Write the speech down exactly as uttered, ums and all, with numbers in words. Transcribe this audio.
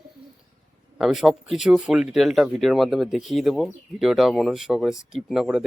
আমি সব কিছু ফুল ডিটেলটা ভিডিওর মাধ্যমে দেখিয়ে দেবো। ভিডিওটা মনোযোগ সহকারে স্কিপ না করে।